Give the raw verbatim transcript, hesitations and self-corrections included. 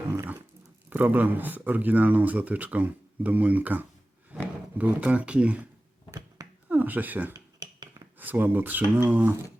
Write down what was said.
Dobra. Problem z oryginalną zatyczką do młynka był taki, że się słabo trzymała.